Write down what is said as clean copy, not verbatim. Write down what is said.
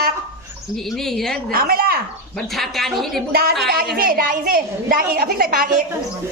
นี่นะ เอาไหมล่ะ บัญชาการอย่างนี้ดิ ด่าสิด่าอีกสิด่าอีกสิด่าอีกเอาพริกใส่ปากอีก